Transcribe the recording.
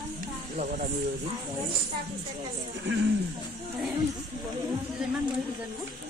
লগত আমি ৰৈ দিম।